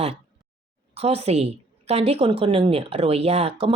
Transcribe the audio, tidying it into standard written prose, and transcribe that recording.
ติ ข้อ 4 การที่คนคนหนึ่งเนี่ยรวยยากก็